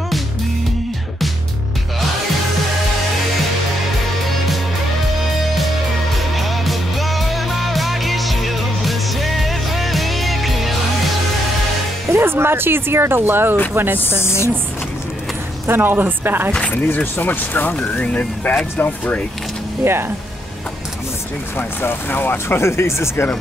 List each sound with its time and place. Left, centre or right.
6.1 s music: centre
12.1 s speech: right
13.9 s speech: left
15.6 s speech: right
16.7 s speech: left
19.8 s speech: right
21.5 s speech: left
22.6 s speech: left